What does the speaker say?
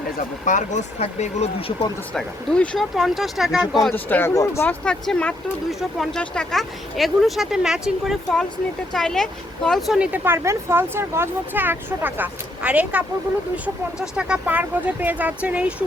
এই যে আপু, পার গজ থাকবে এগুলো 250 টাকা। 250 টাকা গজ। 250 টাকা গজ। এগুলোর গজ থাকছে মাত্র 250 টাকা। এগুলোর সাথে ম্যাচিং করে ফলস নিতে চাইলে ফলসও নিতে পারবেন। ফলসের গজ হচ্ছে 100 টাকা। আর এই কাপড়গুলো 250 টাকা পার গজে পেয়ে যাচ্ছেন এই।